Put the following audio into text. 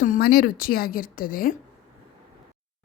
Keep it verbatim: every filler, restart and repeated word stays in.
ತುಂಬಾ ರುಚಿಯಾಗಿರ್ತದೆ.